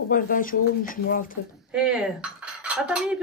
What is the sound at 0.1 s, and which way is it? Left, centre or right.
Speech, left.